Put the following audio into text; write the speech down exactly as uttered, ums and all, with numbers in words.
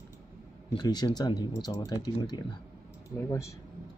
你可以先暂停，我找个带定位点的。没关系。